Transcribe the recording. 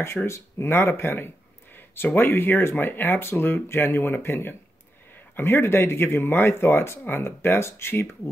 Not a penny. So what you hear is my absolute genuine opinion. I'm here today to give you my thoughts on the best cheap